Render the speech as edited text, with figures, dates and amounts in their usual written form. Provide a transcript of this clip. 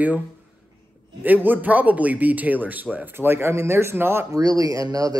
It would probably be Taylor Swift. Like, I mean, there's not really another.